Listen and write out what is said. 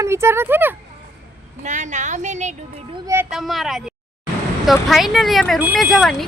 વિચાર નથી ને? ના ના, અમે નહીં ડૂબી, ડૂબે તમારા જ. તો ફાઇનલી અમે રૂમે જવા.